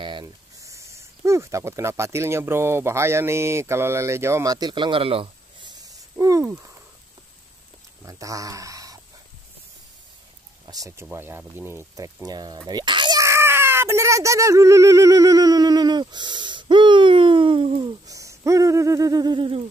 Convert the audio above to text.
Takut kena patilnya bro, bahaya nih kalau lele Jawa matil kelenger loh. Mantap. Saya coba ya begini treknya dari ayah beneran tanah.